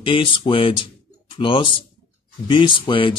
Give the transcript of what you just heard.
A squared plus b squared.